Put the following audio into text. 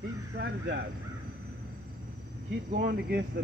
Keep strategizing. Keep going against the